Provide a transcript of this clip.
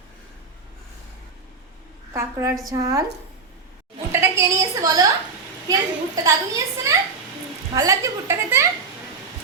কাঁকড়ার ঝাল। ভুট্টাটা কে নিয়ে এসেছে বলো? কে এনেছে ভুট্টা? দাদু নিয়ে এসছে না? ভালো লাগছে ভুট্টা খেতে?